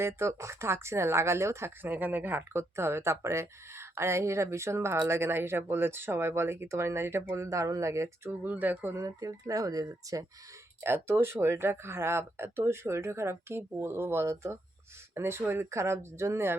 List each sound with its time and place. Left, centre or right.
0.0 s speech: right
8.4 s speech: right
9.0 s speech: right
10.8 s speech: right